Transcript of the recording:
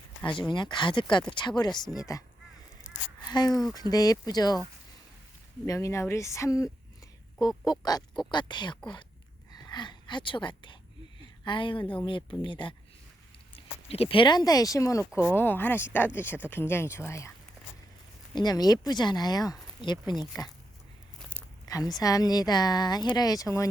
아주 그냥 가득가득 차버렸습니다. 아유, 근데 예쁘죠? 명이나물이 꽃 같아요. 꽃. 하초 같아. 아이고, 너무 예쁩니다. 이렇게 베란다에 심어놓고 하나씩 따드셔도 굉장히 좋아요. 왜냐면 예쁘잖아요. 예쁘니까. 감사합니다. 헤라의 정원.